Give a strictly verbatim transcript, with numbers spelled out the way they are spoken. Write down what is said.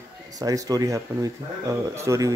सारी story happen हुई थी, स्टोरी हुई।